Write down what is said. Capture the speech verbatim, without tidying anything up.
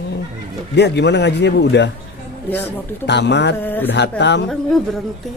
Dia gimana ngajinya, Bu? Udah Ya, waktu itu sampai- tamat, udah hatam. Al-Quran udah berhenti.